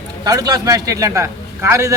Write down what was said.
Third class మ్యాజిస్ట్రేట్లు అంట. కార్యదర్శి.